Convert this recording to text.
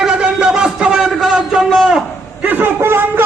Agenda বাস্তবায়ন করার জন্য কিছু কুলাঙ্গার।